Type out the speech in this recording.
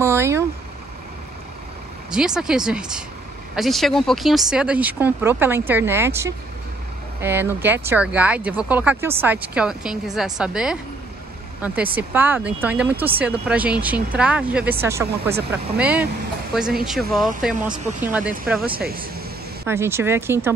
Tamanho disso aqui, gente. A gente chegou um pouquinho cedo, a gente comprou pela internet, no GetYourGuide. Eu vou colocar aqui o site, que quem quiser saber, antecipado. Então ainda é muito cedo pra gente entrar. A gente vai ver se acha alguma coisa pra comer. Depois a gente volta e eu mostro um pouquinho lá dentro pra vocês. A gente veio aqui então.